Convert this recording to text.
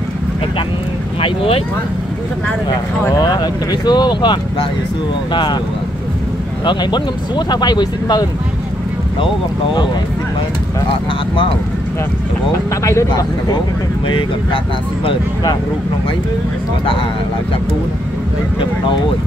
ហើយកាន់ថ្ងៃមួយបាទអូឥឡូវជំរាបសួរបងប្អូន បាទជំរាបសួរ បាទថ្ងៃមុនខ្ញុំសួរថាវាយមួយស៊ីម៉ឺន ដូបងដូស៊ីម៉ឺនអត់ថាអត់មក ដំបូង ដាក់បាយលើនេះ បងដំបូងមេគាត់ប្រាប់ថាស៊ីម៉ឺនរូបក្នុងអីក៏ដាក់ឡើងចាប់គូនេះទៅដូរ។